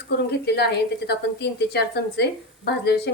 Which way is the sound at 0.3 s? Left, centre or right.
Left.